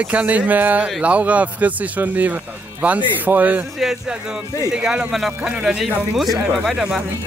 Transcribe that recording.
Kann nicht mehr. Laura frisst sich schon die Wanst voll. Es ist jetzt also ist egal, ob man noch kann oder nicht, man muss einfach weitermachen.